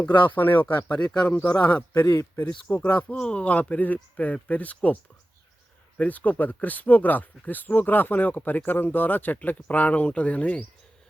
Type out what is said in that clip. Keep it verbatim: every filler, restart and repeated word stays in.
Graph అనే ఒక పరికరం ద్వారా పెరి పెరిస్కోగ్రాఫ్ పెరి పె- periscope periscope కాదు, క్రిస్మోగ్రాఫ్ క్రిస్మోగ్రాఫ్ అనే ఒక పరికరం ద్వారా చెట్లకి ప్రాణం ఉంటుంది అని.